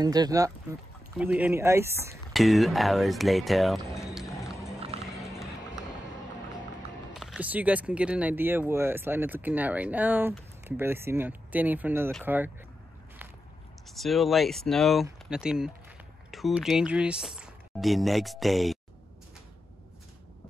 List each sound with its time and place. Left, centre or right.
0.0 s speech: centre
4.7 s music: centre
5.1 s music: centre
7.2 s speech: centre
13.8 s speech: centre